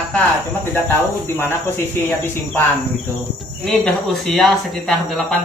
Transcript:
Cuma tidak tahu di mana posisinya disimpan gitu. Ini udah usia sekitar 8